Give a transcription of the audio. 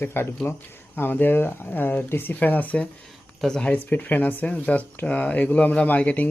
কার্ডগুলো আমাদের DC fan আছে, তারপর high speed fan আছে। জাস্ট এগুলো আমরা মার্কেটিং।